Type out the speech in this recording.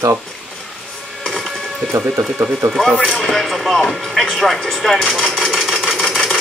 Tục. Tiếp tục, tiếp tục, tiếp tục, tiếp tục, tiếp tục. Primary LZs are marked. Extract is standing by.